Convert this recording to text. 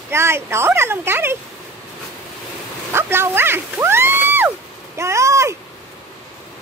Rồi đổ ra luôn cái đi. Bóc lâu quá. Wow. Trời ơi.